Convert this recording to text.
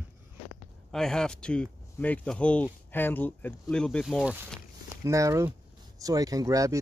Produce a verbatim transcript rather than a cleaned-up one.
I have to make the whole handle a little bit more narrow so I can grab it.